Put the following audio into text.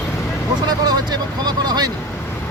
ঘোষণা করা হয়েছে এবং ক্ষমা করা হয়নি।